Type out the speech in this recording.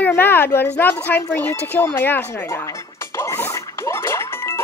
You're mad, but it's not the time for you to kill my ass right now.